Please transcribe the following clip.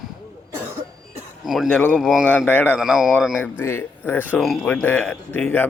முடிஞ்ச அளவுக்கு போங்க. டயர்டாக இருந்தனா ஓரம் நிறுத்தி ரெஸ்ட் ரூம் போய்ட்டு டீ காஃபி.